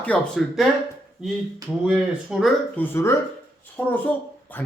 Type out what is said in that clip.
없을 때 이 두 수를 서로서.